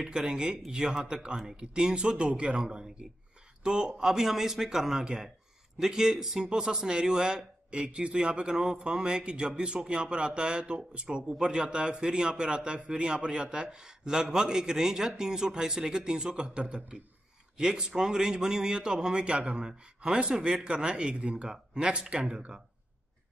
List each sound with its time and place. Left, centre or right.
0.0 s a man's voice: centre